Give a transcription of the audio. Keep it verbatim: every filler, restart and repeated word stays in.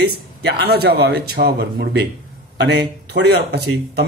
કે આનો જવાબ આવે છ વર્ગમૂળ બે. અને થોડી વાર પછી તમે.